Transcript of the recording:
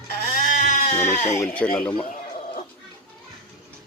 Meron siyang wheelchair na luma.